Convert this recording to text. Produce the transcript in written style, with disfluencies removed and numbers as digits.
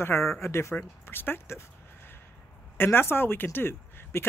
Her a different perspective. And that's all we can do. Because